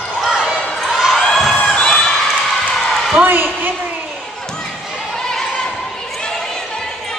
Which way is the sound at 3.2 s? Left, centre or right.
Right.